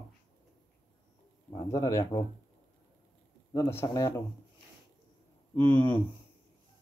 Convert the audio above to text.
Bản rất là đẹp luôn, rất là sắc nét luôn.